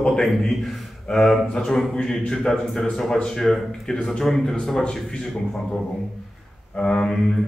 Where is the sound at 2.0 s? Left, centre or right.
Centre.